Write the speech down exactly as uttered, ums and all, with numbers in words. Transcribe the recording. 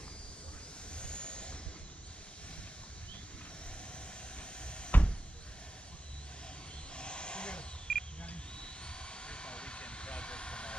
Here's my weekend project for my